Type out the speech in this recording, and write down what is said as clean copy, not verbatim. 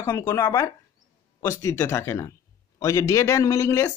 কোনো আবার অস্তিত্ব থাকে না। ওই যে dead and meaningless.